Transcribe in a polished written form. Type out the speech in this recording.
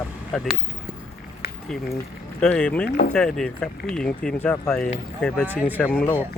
อดีต ทีมเอ้ยไม่ใช่อดีตครับ ผู้หญิงทีมชาติไทยเคยไปชิงแชมป์โลก